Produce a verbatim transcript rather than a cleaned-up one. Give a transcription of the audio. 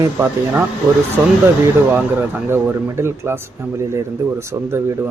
பார்த்தீங்கன்னா ஒரு சொந்த வீடு வாங்குறதாங்க. ஒரு மிடில் கிளாஸ் ஃபேமிலியிலேருந்து ஒரு சொந்த வீடு.